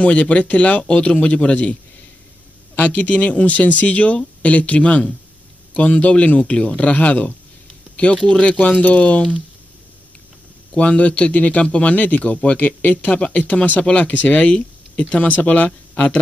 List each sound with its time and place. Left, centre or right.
0.0 s speech: left
7.9 s a sound: left
8.3 s speech: left
10.7 s speech: left